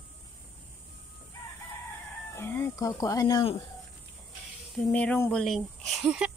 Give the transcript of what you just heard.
Yan, kuha ng primerong buling.